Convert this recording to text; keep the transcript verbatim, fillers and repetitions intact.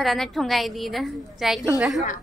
ᱦᱟᱱᱮ ᱴᱷᱚᱸᱜᱟ ᱤᱫᱤᱭᱮᱫᱟ, ᱪᱟᱭ ᱴᱷᱚᱸᱜᱟ।